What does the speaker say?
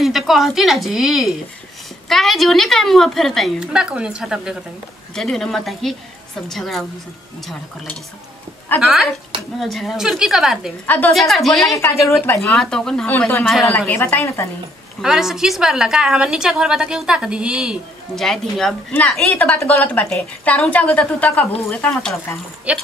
तो कहती ना जी, काहे जी होने काहे मुंह फेरताई? बा कौने छत पर देखत हई। जदी ना मत कि सब झगड़ा हो, सब झगड़ा कर लगे सब। आ दोसर मतलब झगड़ा हो। चुरकी का बात दे। आ दोसर से बोलला के का जरूरत बा जी? हां, तो ओकन हम उन टोन छोड़ला के बताई ना तनी। हमारे से खीस बारला का? हमर नीचे घर बता के उता के दीही। जाय दी अब। ना, ई त बात गलत बाटे। तार ऊंचा हो त तू त कबू, एकर मतलब का है? एक।